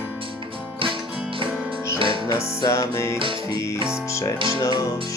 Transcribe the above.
Że w nas samych tkwi sprzeczność.